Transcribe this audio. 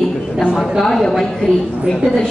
ತಮ್ಮ ಕಾರ್ಯವೈಖರಿ ಬೆಟ್ಟದ.